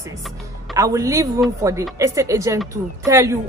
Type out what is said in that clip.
I will leave room for the estate agent to tell you.